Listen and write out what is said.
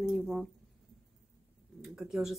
На него, как я уже